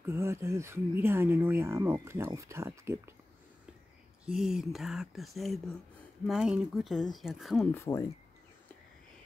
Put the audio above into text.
Gehört, dass es schon wieder eine neue Amoklauftat gibt. Jeden Tag dasselbe. Meine Güte, das ist ja grauenvoll.